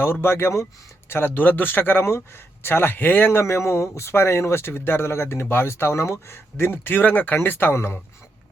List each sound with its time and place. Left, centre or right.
0.0 s speech: left
1.1 s speech: left
3.9 s speech: left
7.7 s speech: left